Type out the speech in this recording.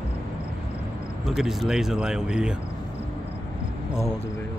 Look at this laser light over here. All the way.